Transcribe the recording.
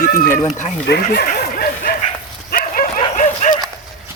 હેડવાન થાય, બરોબર.